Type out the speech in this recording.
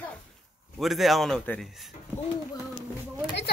What is that? I don't know what that is. It's